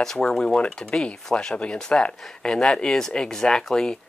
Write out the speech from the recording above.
That's where we want it to be, flush up against that. And that is exactly